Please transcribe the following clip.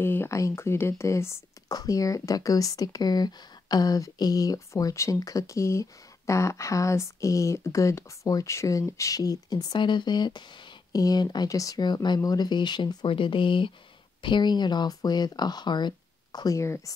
I included this clear deco sticker of a fortune cookie that has a good fortune sheet inside of it, and I just wrote my motivation for the day, pairing it off with a heart clear.